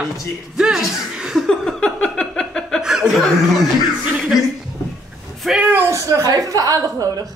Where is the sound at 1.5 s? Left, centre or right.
Centre.